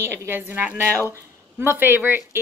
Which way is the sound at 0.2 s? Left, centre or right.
Right.